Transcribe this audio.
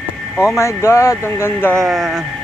Oh my God, ang ganda.